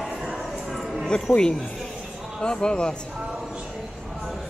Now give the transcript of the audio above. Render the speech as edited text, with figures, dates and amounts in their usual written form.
The Queen. How about that?